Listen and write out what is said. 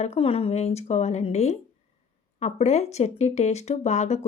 వరకు మనం వేయించుకోవాలండి. అప్పుడే చట్నీ టేస్ట్ బాగా.